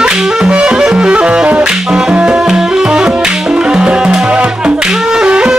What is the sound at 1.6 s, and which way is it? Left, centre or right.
Music, centre.